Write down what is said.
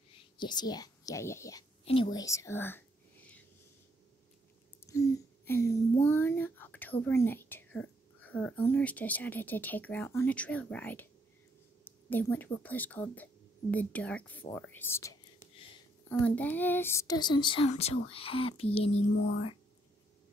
Yes, yeah. Anyways, and one October night, her owners decided to take her out on a trail ride. They went to a place called the Dark Forest. Oh, this doesn't sound so happy anymore.